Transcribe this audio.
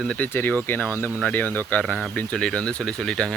இருந்துட்டு சரி ஓகே நான் வந்து முன்னாடியே வந்து உட்காடுறேன் அப்படின்னு சொல்லிட்டு வந்து சொல்லிட்டாங்க.